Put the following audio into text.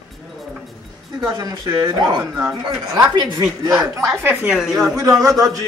Degaje monchè, nou ap tann la. Rapid vit. Yeah. M pral fè fyèl li. Yeah, pridan, rèd, G.